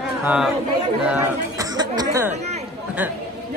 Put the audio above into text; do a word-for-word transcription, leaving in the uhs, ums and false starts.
À, à.